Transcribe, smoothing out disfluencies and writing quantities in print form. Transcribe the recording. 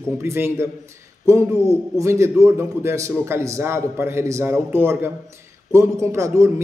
Compra e venda, quando o vendedor não puder ser localizado para realizar a outorga, quando o comprador